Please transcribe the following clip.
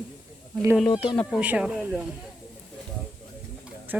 Magluluto na po siya. Sa